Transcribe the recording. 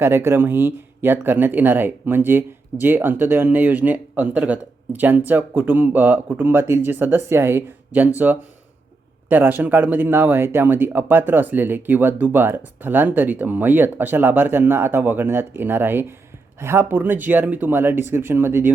कार्यक्रमही यात करण्यात येणार आहे. म्हणजे जे अंत्योदय अन्न योजनेअंतर्गत ज्यांचं कुटुंबातील जे सदस्य आहे, ज्यांचं त्या राशन कार्डमध्ये नाव आहे, त्यामध्ये अपात्र असलेले किंवा दुबार, स्थलांतरित, मयत अशा लाभार्थ्यांना आता वगळण्यात येणार आहे. हा पूर्ण GR मी तुम्हाला डिस्क्रिप्शनमध्ये देऊन.